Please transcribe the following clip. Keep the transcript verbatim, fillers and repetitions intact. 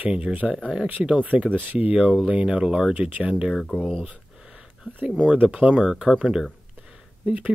Changers, I, I actually don't think of the C E O laying out a large agenda or goals. I think more of the plumber or carpenter. These people